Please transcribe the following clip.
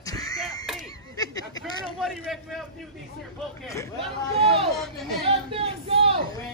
You got me. Now, Colonel, what do you reckon we ought to do with these here bulkheads? Let them go! Let them go!